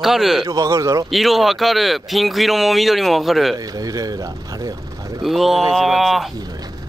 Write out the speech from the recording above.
かる。色わかるだろ。色わかる。ピンク色も緑もわかる。ゆらゆらゆら。あれよ、あれ。うわー。いいのよ。